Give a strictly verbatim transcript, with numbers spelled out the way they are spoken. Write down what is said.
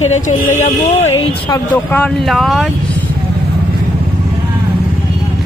ছেড়ে চলে যাব। এই সব দোকান, লজ।